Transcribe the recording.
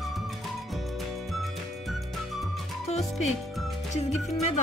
Tospik, çizgi filme.